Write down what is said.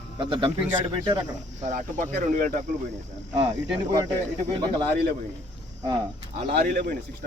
పెద్ద dumping yard పెట్టారు అక్కడ. సార్, అటుపక్క 2000 ట్రక్కులు పోయినాయి సార్. ఇటు ఎన్ని పోయి ఉంటాయి? ఇటు పోయి పక్క లారీలే పోయినాయి. ఆ లారీలే పోయినాయి 6.